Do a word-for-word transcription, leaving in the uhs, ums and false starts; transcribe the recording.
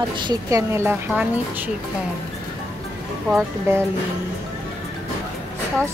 Chicken nila, honey chicken, pork belly. Sauce.